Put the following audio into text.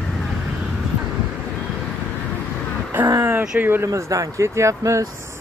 O'sha yo'limizdan ketyapmiz.